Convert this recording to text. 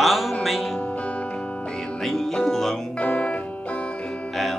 Me, be me alone. And